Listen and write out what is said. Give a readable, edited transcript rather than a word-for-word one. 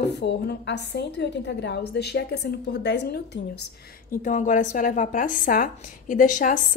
O forno a 180 graus, deixei aquecendo por 10 minutinhos. Então agora é só levar pra assar e deixar assar.